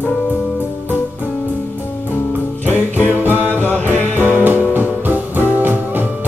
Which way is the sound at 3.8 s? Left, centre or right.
Left.